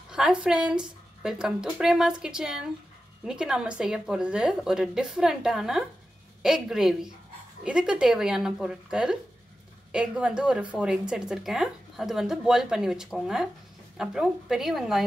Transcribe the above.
Hi friends, welcome to Prema's Kitchen. இன்றைக்கி நம்ம செய்ய போகிறது ஒரு டிஃப்ரெண்ட்டான எக் கிரேவி. இதுக்கு தேவையான பொருட்கள், எக் வந்து ஒரு 4 எக்ஸ் எடுத்திருக்கேன். அது வந்து பாயில் பண்ணி வச்சுக்கோங்க. அப்புறம் பெரிய வெங்காயம்.